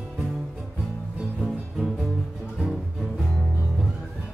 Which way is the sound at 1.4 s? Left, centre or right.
Centre.